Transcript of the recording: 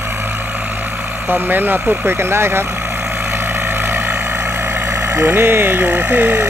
คอมเมนต์มาพูดคุยกันได้ครับ อยู่นี่อยู่ที่